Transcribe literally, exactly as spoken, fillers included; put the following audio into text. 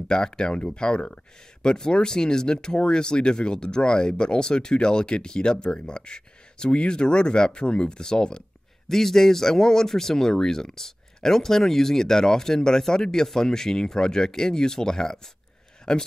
Back down to a powder. But fluorescein is notoriously difficult to dry, but also too delicate to heat up very much, so we used a rotovap to remove the solvent. These days, I want one for similar reasons. I don't plan on using it that often, but I thought it'd be a fun machining project and useful to have. I'm